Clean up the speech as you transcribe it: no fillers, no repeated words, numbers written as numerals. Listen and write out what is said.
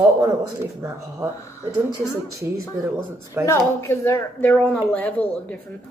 Hot one, it wasn't even that hot. It didn't taste like cheese, but it wasn't spicy. No, because they're on a level of different.